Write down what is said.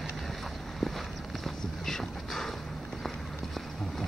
Завершим эту.